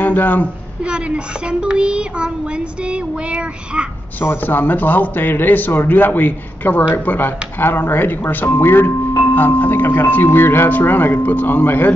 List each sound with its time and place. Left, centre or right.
0.0 s a woman's voice: left
0.8 s child singing: centre
4.4 s speech: left